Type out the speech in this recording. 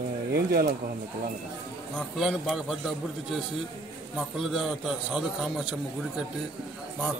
ఏం చేయాలనుకుంటున్నారు కులానికి? మా కులాన్ని బాగా పెద్ద అభివృద్ధి చేసి మా కులదేవత సాధు కామాక్షమ్మ గుడి కట్టి మా.